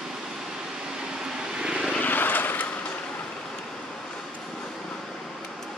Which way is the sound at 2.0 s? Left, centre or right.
Left.